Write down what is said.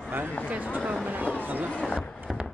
Hè? Oké, zo.